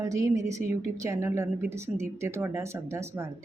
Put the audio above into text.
جی، میرے اس YouTube channel learn with Sandeep تے تہاڈا سب دا سواگت۔